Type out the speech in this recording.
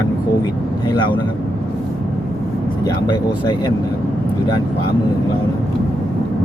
โควิดให้เรานะครับ สยามไบโอไซเอนซ์นะครับ อยู่ด้านขวามือของเรานะครับ